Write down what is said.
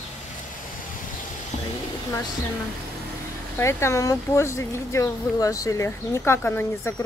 Едет машина. Поэтому мы позже видео выложили. Никак оно не загрузилось.